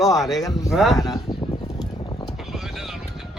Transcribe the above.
ก็ได้กันมานะ